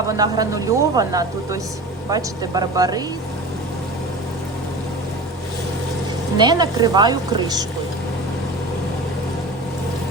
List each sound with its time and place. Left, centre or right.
0.2 s speech: centre
6.3 s speech: centre